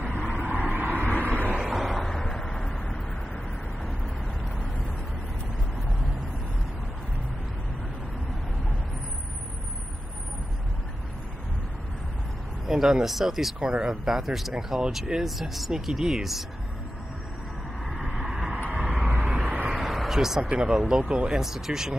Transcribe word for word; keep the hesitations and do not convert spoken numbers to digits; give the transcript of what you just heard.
And on the southeast corner of Bathurst and College is Sneaky Dee's, which is something of a local institution.